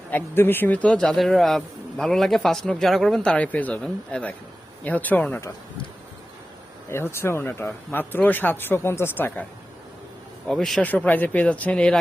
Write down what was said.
একদমই সীমিত। যাদের ভালো লাগে ফার্স্ট নক যারা করবেন তারাই পেয়ে যাবেন। এ দেখেন, এ হচ্ছে ওড়নাটা, এ হচ্ছে ওড়নাটা, মাত্র 750 টাকায় অবিশ্বাস্য প্রাইজে পেয়ে যাচ্ছেন। এর।